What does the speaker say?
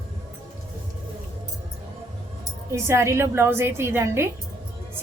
ఈ శారీలో బ్లౌజ్ అయితే ఇదండి.